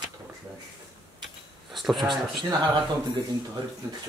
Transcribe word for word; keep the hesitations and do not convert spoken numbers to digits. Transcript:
Туул байна л. Тословч мословч. Энэ хар халуунд ингээд энд хоригдно гэдэг.